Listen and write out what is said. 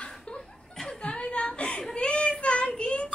ダメだ。姉さん緊